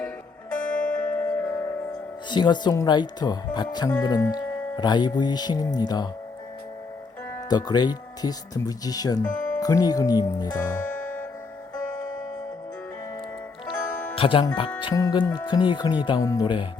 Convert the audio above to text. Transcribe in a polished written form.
싱어송라이터 박창근은 라이브의 신입니다. The Greatest Musician 근이근이입니다. 가장 박창근 근이근이다운 노래.